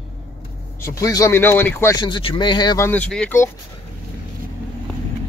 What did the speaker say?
So please let me know any questions that you may have on this vehicle.